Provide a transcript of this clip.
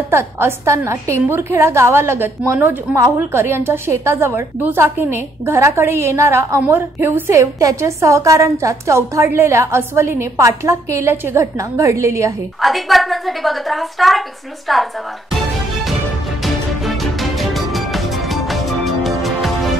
परतत असताना टेंभुरखेडा गावालगत मनोज माहुलकर यांच्या शेताजवळ दुचाकीने घराकडे येणारा अमोर हिवसेव त्याचे सहकाऱ्यांच्या चौथाडलेल्या अस्वलीने पाठलाग केल्याची घटना घडलेली आहे. अधिक बातम्यांसाठी बघत रहा star apex news, star चवार.